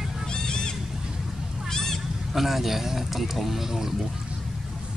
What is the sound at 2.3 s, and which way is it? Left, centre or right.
Speech, centre.